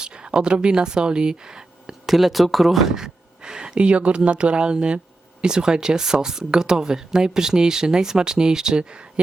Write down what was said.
Odrobina soli, tyle cukru i jogurt naturalny. I słuchajcie, sos gotowy. Najpyszniejszy, najsmaczniejszy.